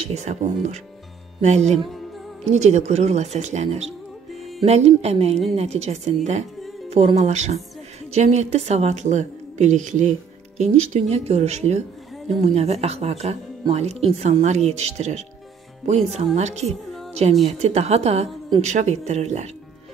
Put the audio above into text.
Hesab olunur. Müəllim necə də qürurla səslənir. Müəllim əməyinin nəticəsində formalaşan, cəmiyyətdə savadlı, bilikli, geniş dünya görüşlü, nümunəvi əxlaqa malik insanlar yetişdirir. Bu insanlar ki, cəmiyyəti daha da inkişaf etdirirlər.